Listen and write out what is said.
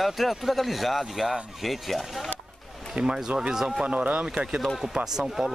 É tudo legalizado já, no jeito já. Aqui mais uma visão panorâmica aqui da ocupação Paulo.